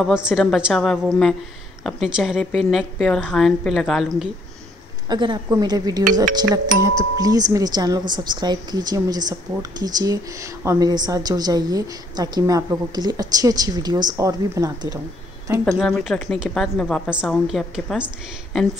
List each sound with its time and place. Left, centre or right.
0.0 s a woman's voice: centre
5.1 s speech: centre
15.8 s a woman's voice: centre